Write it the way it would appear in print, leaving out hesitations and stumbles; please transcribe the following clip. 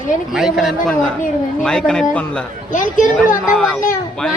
Mic connect பண்ணல, mic connect பண்ணல. எனக்கு இருமல் வந்தா உடனே.